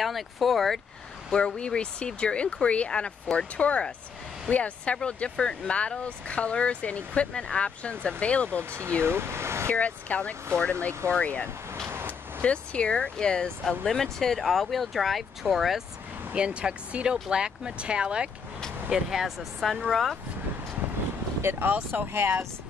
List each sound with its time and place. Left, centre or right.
0.0 s speech: centre
1.3 s speech: left
4.9 s speech: left
8.5 s speech: right
9.7 s speech: left
11.9 s vehicle: right
12.4 s speech: left
13.8 s speech: centre
16.3 s speech: right
18.9 s speech: centre
19.6 s speech: centre
21.4 s speech: right
21.6 s speech: right
22.0 s speech: right